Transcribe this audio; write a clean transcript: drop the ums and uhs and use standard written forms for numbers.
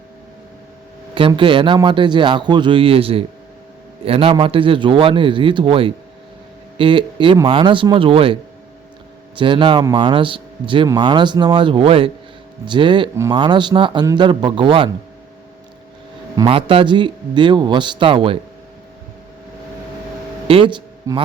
કેમ કે એના માટે જે આંખો જોઈએ છે, એના માટે જે જોવાની રીત હોય એ માણસમાં જ હોય, જે માણસનામાં જ હોય, જે માણસના અંદર ભગવાન, માતાજી, દેવ વસતા હોય એ જ.